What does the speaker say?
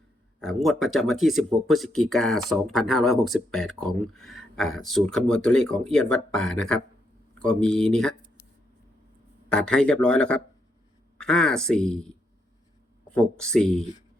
งวดประจำวันที่ 16 พฤศจิกา 2568 ของ สูตรคำนวณตัวเลขของเอี้ยนวัดป่านะครับ ก็มีนี่ฮะ ตัดให้เรียบร้อยแล้วครับ 5 4 6 4